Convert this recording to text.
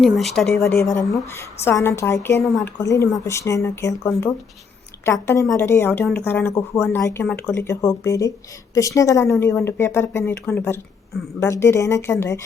ನಿಮ್ಮ ಇಷ್ಟ ದೇವರನ್ನು. ಸೊ ಆನಂತರ ಆಯ್ಕೆಯನ್ನು ಮಾಡ್ಕೊಳ್ಳಿ. ನಿಮ್ಮ ಪ್ರಶ್ನೆಯನ್ನು ಕೇಳಿಕೊಂಡು ಪ್ರಾರ್ಥನೆ ಮಾಡದೆ ಯಾವುದೇ ಒಂದು ಕಾರಣಕ್ಕೂ ಹೂವನ್ನು ಆಯ್ಕೆ ಮಾಡ್ಕೊಳ್ಳಿಕ್ಕೆ ಹೋಗಬೇಡಿ. ಪ್ರಶ್ನೆಗಳನ್ನು ನೀವೊಂದು ಪೇಪರ್ ಪೆನ್ ಇಟ್ಕೊಂಡು ಬರ್ದಿರಿ. ಏನಕ್ಕೆ ಅಂದರೆ.